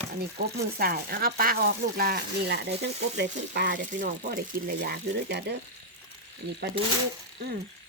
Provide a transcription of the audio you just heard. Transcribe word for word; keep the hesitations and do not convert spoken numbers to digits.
อันนี้กบมือสายเอาเอาปลาออกลูกละนี่ละได้ทั้งกบได้ทั้งปลาจ้ะพี่น้องพ่อได้กินได้อยากอยู่เด้อจ้ะเด้อ อันนี้ปลาดุกอืม